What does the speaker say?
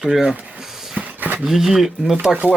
Її не так.